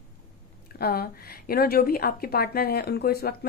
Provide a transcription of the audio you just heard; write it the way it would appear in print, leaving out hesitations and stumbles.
जो भी आपके पार्टनर हैं उनको इस वक्त।